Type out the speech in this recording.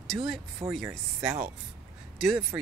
Do it for yourself. Do it for